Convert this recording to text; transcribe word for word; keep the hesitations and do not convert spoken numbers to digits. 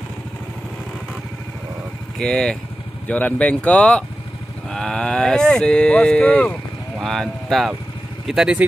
Oke, joran bengkok. Asik. Hey, mantap. Kita di sini.